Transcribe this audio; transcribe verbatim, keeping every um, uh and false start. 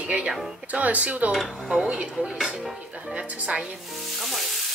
嘅油，將佢燒到好熱好熱先，好熱啦，一出晒煙。咁我。